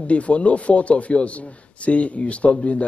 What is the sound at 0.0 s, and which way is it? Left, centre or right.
Speech, left.